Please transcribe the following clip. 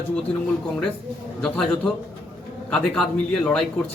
যুব তৃণমূল কংগ্রেস যথাযথ কাঁধে কাঁধ মিলিয়ে লড়াই করছে।